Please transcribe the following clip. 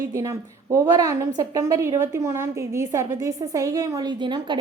தினம். ஒவ்வொரு ஆண்டும் செப்டம்பர் 23ஆம் தேதி சர்வதேச சைகை மொழி தினம்.